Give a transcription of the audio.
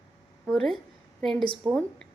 ஒரு 2 ஸ்பூன்.